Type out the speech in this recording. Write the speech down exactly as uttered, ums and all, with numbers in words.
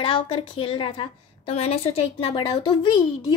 बड़ा होकर खेल रहा था, तो मैंने सोचा इतना बड़ा हो तो वीडियो।